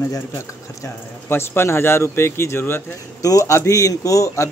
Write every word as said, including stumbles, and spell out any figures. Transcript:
हज़ार रुपया खर्चा आया। पचपन हज़ार रुपये की ज़रूरत है। तो अभी इनको।